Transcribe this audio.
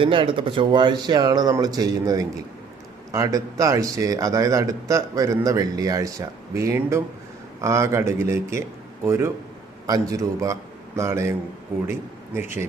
അതിനടുത്തപ്പോൾ ചൊവ്വാഴ്ചയാണ് നമ്മൾ ചെയ്യുന്നതെങ്കിൽ അടുത്ത ആഴ്ച, അതായത് അടുത്ത വരുന്ന വെള്ളിയാഴ്ച വീണ്ടും ആ കടുകിലേക്ക് ഒരു 5 രൂപ നാണയം കൂടി നിക്ഷേപിക്കും.